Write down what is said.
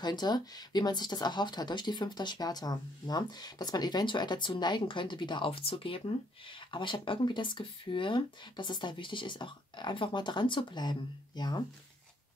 Könnte, wie man sich das erhofft hat, durch die 5 der Schwerter, ne? Dass man eventuell dazu neigen könnte, wieder aufzugeben. Aber ich habe irgendwie das Gefühl, dass es da wichtig ist, auch einfach mal dran zu bleiben, ja.